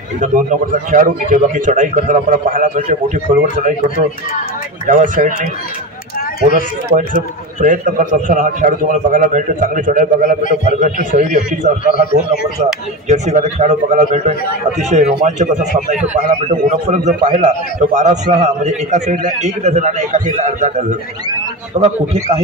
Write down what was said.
एकदा 2 नंबरचा खेळाडू इथे बाकी चढाई करताना आपल्याला पाहायला मिळते. मोठी खोलवर चढाई करतो डाव्या साईडने, बोनस पॉईंटचा प्रयत्न करत असताना हा खेळाडू तुम्हाला बघायला मिळतो. चांगली चढाई बघायला मिळतो. भरगच्च शरीर यष्टीचा असणार हा 2 नंबरचा जर्सी गाडी खेळाडू बघायला मिळतोय. अतिशय रोमांचक असा सामना इथे पाहायला मिळतो. गुणफलक जर पाहिला तर 12-6, म्हणजे एका साईडला एक डझन आणि एका साईडला अर्धा डझन. बघा कुठे काही.